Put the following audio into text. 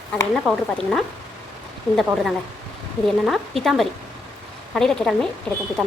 அது என்ன பவுட்ரு பார்த்தீங்கன்னா இந்த பவுட்ரு தாங்க. இது என்னென்னா பித்தாம்பரி. கடையில் கேட்டாலுமே கிடைக்கும்.